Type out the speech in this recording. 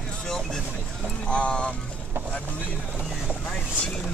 Filmed in, I believe, in 19.